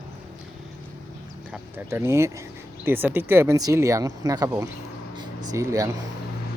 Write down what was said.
ครับแต่ตัวนี้ติดสติกเกอร์เป็นสีเหลืองนะครับผม สีเหลือง